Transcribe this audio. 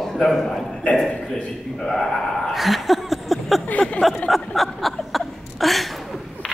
Never mind, let it be crazy.